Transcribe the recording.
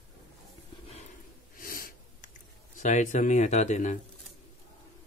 Side से हमें हटा देना है।